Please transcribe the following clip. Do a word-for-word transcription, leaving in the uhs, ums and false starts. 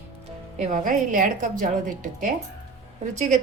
ಇವಾಗ ಇಲ್ಲಿ ಎರಡು ಕಪ್ ಜೋಳದ ಹಿಟ್ಟಕ್ಕೆ ರುಚಿಗೆ.